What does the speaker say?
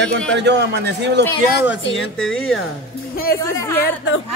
Voy a contar yo, amanecí bloqueado al siguiente día. Eso es cierto.